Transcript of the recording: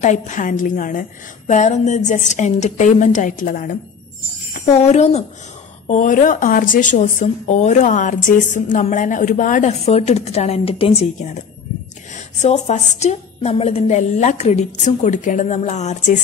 Type handling ആണ്, വേറൊന്ന് just entertainment ആയിട്ടുള്ളതാണ്. അപ്പോൾ ഓരോന്നും ഓരോ RJ ഷോസും ഓരോ RJസും നമ്മളതിനെ ഒരുപാട് എഫേർട്ട് എടുത്തിട്ടാണ് എന്റർടൈൻ ചെയ്യിക്കുന്നത്. സോ ഫസ്റ്റ് നമ്മളിതിന്റെ എല്ലാ ക്രെഡിറ്റ്സും കൊടുക്കേണ്ടത് നമ്മൾ RJസിനാണ്.